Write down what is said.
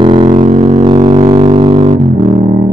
(no speech)